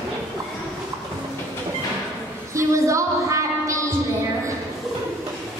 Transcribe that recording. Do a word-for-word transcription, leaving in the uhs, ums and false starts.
He was all happy there.